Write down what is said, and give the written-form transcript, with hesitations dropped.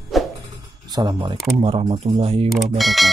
Assalamualaikum warahmatullahi wabarakatuh.